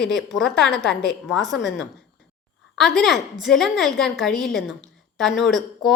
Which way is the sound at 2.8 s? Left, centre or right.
Centre.